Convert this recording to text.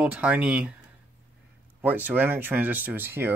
Little tiny white ceramic transistors here.